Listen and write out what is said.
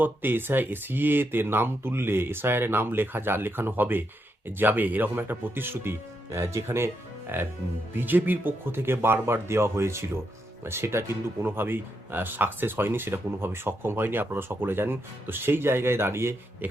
পরিবর্তে সিএতে নাম তুললে এসআইআর নাম লেখানো হবে যাবে, এরকম একটা প্রতিশ্রুতি যেখানে বিজেপির পক্ষ থেকে বারবার দেওয়া হয়েছিল, সেটা কিন্তু কোনোভাবেই সাকসেস হয়নি, সেটা কোনোভাবে সক্ষম হয়নি, আপনারা সকলে জানেন। তো সেই জায়গায় দাঁড়িয়ে।